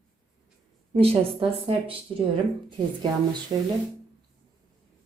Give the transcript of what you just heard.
Nişasta serpiştiriyorum tezgahıma şöyle.